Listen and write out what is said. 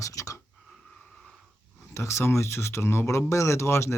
Сучка. Так само і цю сторону обробили дважды.